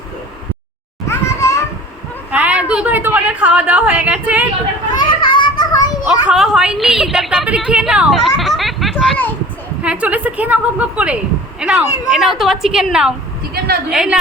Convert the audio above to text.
হ্যাঁ, দুই ভাই তোমাদের খাওয়া দাওয়া হয়ে গেছে। ও খাওয়া হয়নি, তাড়াতাড়ি খেয়ে নাও। হ্যাঁ, চলে এসে খেয়ে নাও গপ গপ করে। এ নাও, এ নাও, তোমার চিকেন নাও। চিকেন না। এই।